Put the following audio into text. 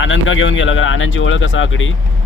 आनंद का घेऊन गेला, कारण आनंदची ओळख असा आकडी.